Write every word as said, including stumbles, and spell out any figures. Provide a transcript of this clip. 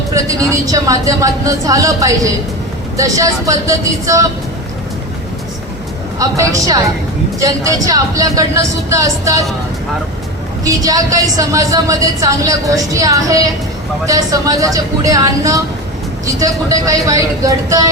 प्रतिनिधींच्या माध्यमातून झालं पाहिजे. तशाच पद्धतीचं अपेक्षा जनतेच्या आपल्याकडनं सुद्धा असतात की ज्या काही समाजामध्ये चांगल्या गोष्टी आहे त्या समाजाच्या पुढे आणणं, जिथे कुठे काही वाईट घडतं.